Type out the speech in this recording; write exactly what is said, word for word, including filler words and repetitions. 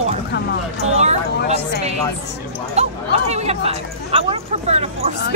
Come on. Four, Four of spades. Oh, okay, we got five. I would have preferred a four of spades.